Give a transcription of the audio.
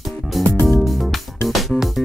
(no speech)